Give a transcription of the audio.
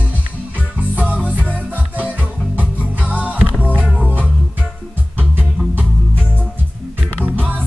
Solo es verdadero tu amor. Lo más.